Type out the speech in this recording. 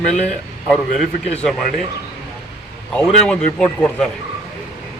ಮೇಲೆ ಅವರು ವೆರಿಫಿಕೇಷನ್ ಮಾಡಿ ಅವರೇ ಒಂದು ರಿಪೋರ್ಟ್ ಕೊಡ್ತಾರೆ.